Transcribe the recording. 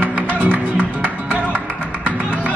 (no speech)